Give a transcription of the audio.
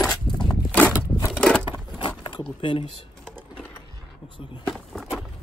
A couple pennies. Looks like a